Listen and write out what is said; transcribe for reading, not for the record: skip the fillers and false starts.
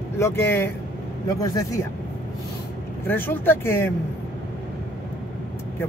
Lo que os decía, resulta que